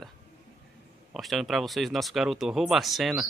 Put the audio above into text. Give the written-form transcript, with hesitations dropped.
Mostrando pra vocês nosso garoto rouba a cena.